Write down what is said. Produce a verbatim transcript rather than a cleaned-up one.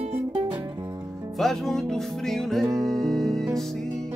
Faz muito frio nesse.